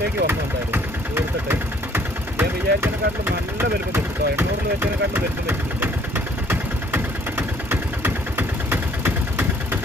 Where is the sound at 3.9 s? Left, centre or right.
Right.